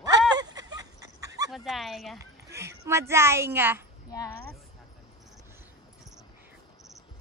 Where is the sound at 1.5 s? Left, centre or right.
Centre.